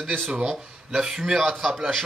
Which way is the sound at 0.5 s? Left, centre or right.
Centre.